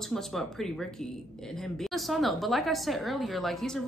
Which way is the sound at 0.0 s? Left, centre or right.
Centre.